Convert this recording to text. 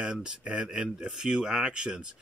and a few actions.